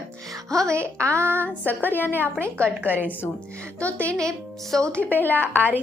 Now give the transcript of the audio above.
હવે આ સકરિયાને આપણે કટ કરીશું, તો તેને સૌથી પહેલાં આ રીતે.